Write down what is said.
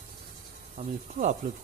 আমি একটু আপলোড।